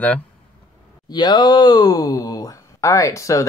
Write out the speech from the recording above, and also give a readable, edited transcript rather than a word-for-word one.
Though. Yo! Alright, so